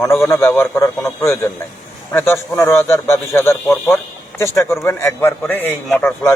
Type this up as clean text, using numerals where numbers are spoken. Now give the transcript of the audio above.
ঘন ঘন ব্যবহার করার কোনো প্রয়োজন নাই। মানে 10-15 হাজার বা 20,000 পর পর চেষ্টা করবেন একবার করে এই মোটর ফ্লাশ।